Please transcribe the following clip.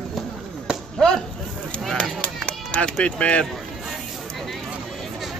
Nice pitch, man.